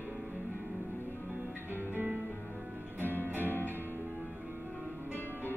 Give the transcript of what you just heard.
(no speech)